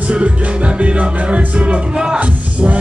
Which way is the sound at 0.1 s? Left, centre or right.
Right.